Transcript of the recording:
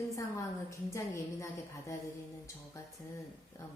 상황을 굉장히 예민하게 받아들이는 저 같은.